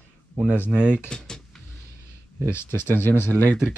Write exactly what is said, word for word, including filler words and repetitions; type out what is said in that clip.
Una snake, este, extensiones eléctricas.